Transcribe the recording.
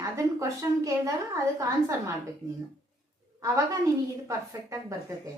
ಅದನ್ನು ಕ್ವಶನ್ ಕೇಳಿದಾಗ ಅದಕ್ಕೆ ಆನ್ಸರ್ ಮಾಡ್ಬೇಕು ನೀನು. ಆವಾಗ ನಿನಗೆ ಇದು ಪರ್ಫೆಕ್ಟಾಗಿ ಬರ್ತೈತೆ.